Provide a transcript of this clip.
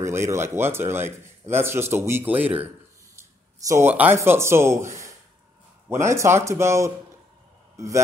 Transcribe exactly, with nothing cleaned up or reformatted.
Relate or like what? Or like, and that's just a week later. So I felt, so when I talked about that.